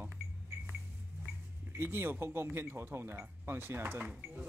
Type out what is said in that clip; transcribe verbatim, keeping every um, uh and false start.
一定有碰过偏头痛的啊，放心啊，正如。